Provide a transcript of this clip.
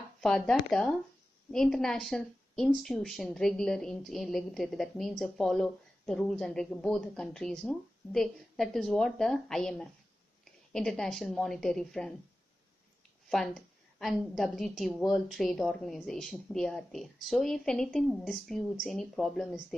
For that, international institution, regulatory, that means follow the rules and both the countries, no, that is what the IMF, International Monetary Fund, and WT, World Trade Organization, they are there. So if anything disputes, any problem is there.